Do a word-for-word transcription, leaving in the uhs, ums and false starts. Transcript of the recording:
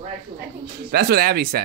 I think she's That's what Abby said.